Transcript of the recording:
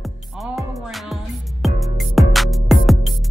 All around.